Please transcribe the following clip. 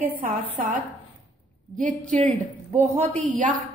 के साथ साथ ये चिल्ड बहुत ही यख।